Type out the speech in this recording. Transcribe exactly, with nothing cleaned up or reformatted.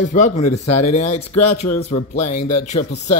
Welcome to the Saturday Night Scratchers. We're playing the triple seven.